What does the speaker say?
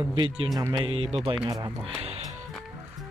Video na may babaeng Arabo.